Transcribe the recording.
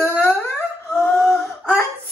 Un